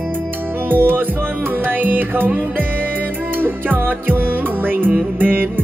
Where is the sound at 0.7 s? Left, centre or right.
Right.